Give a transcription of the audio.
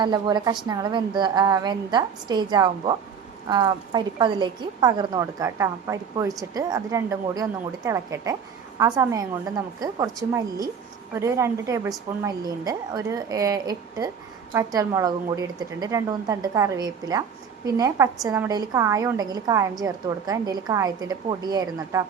നല്ലപോലെ കഷ്ണങ്ങൾ വെന്ത സ്റ്റേജ് ആകുമ്പോൾ പരിപ്പ് അതിലേക്ക് പകർന്നു കൊടുക്കുക കേട്ടോ. പരിപ്പ് ഒഴിച്ചിട്ട് അത് രണ്ടും കൂടി ഒന്നും കൂടി തിളക്കട്ടെ. ആ സമയം കൊണ്ട് നമുക്ക് കുറച്ച് മല്ലി, ഒരു 2 ടേബിൾ സ്പൂൺ മല്ലിയുണ്ട്, ഒരു 8 വറ്റൽമുളകും കൂടി എടുത്തിട്ടുണ്ട്, 2-3 തണ്ട് കറിവേപ്പില, പിന്നെ പച്ച നമ്മുടെ കയ്യിൽ കായം ഉണ്ടെങ്കിൽ കായം ചേർത്ത് കൊടുക്കുക. എന്റെ കയ്യിൽ കായത്തിന്റെ പൊടിയായിരുന്നു കേട്ടോ.